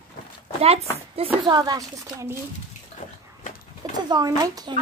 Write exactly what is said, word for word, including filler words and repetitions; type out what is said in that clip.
That's, this is all of Ash's candy. This is all my candy.